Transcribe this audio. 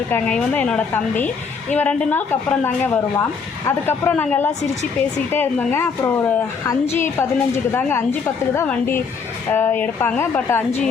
இருக்காங்க. இவன் தான் என்னோடய தம்பி. இவன் 2 நாளுக்கு அப்புறம் தாங்க வருவான். அதுக்கப்புறம் நாங்கள் எல்லாம் சிரித்து பேசிக்கிட்டே இருந்தோங்க. அப்புறம் ஒரு 5:15க்கு தாங்க, 5:10க்கு தான் வண்டி எடுப்பாங்க. பட் 5.